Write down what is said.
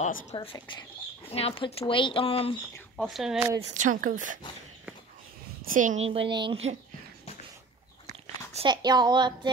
That's perfect. Now put the weight on them. Also known as chunk of thingy thing. Set y'all up.